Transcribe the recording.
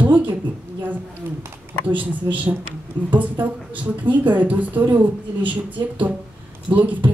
Блоге, я знаю точно совершенно. После того, как вышла книга, эту историю увидели еще те, кто блоги в